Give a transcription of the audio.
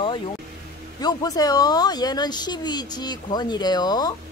요 보세요. 얘는 12지권이래요.